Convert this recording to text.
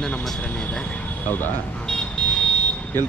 ನಮ್ಮ ಹತ್ರನೇ ಇದೆ. ಹೌದಾ? ಎಲ್ಲಿ?